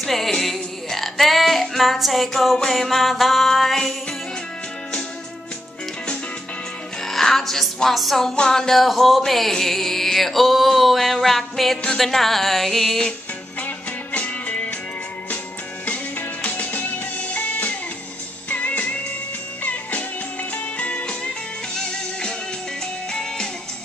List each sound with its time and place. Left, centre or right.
0.0 s music: centre
7.0 s music: centre
13.6 s music: left
15.8 s music: left; by 23.5 s centre